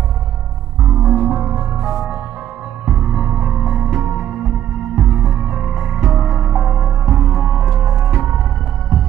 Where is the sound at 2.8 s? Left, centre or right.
Centre.